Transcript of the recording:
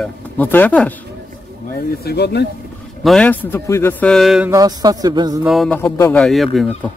No to ja też. No i jesteś głodny? No jestem, to pójdę sobie na stację benzynową na hot doga i jebijmy to.